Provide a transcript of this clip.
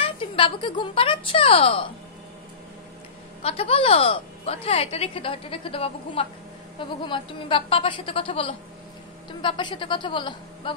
তুমি বাবুকে ঘুম পাড়াচ্ছ? কথা বলো, কথা। এটা রেখে দাও, এটা রেখে দাও, বাবু ঘুমাক, বাবু ঘুমাক। তুমি পাপার সাথে কথা বলো, তুমি পাপার সাথে কথা বলো। বাবু।